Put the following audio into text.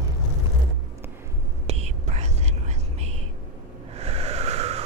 Deep breath in with me.